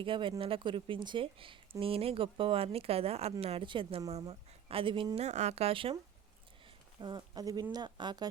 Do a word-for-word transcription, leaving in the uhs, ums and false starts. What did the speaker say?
వెన్నెల కురిపించే నేనే గొప్పవాణ్ణి కదా అన్నాడు చందమామ. అది విన్న ఆకాశం అది విన్న ఆకాశం.